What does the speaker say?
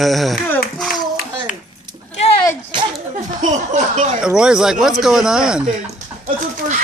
Good boy. Good job. Roy's like, what's going on? That's the first.